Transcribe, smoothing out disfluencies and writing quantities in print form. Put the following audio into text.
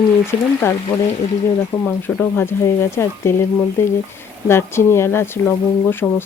নিয়েছিলাম। তারপরে এদিকে দেখো মাংসটাও ভাজা হয়ে গেছে। আর তেলের মধ্যে যে দারচিনি, এলাচ, লবঙ্গ সমস্ত।